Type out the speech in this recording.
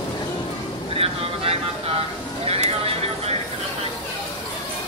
ありがとうございました。左側よりお帰りください。